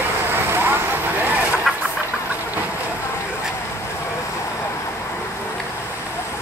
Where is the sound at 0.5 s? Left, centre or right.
Right.